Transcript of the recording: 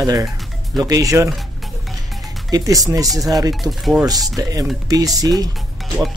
Other location, it is necessary to force the MPC to